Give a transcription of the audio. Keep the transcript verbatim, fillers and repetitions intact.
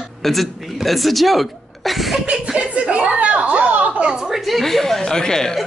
It's a, it's a joke. It's an awful joke. It's ridiculous. Okay.